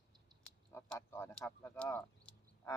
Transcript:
เราตัดก่อนนะครับ แล้วก็